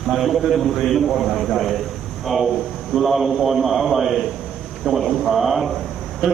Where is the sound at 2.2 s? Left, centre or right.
Centre.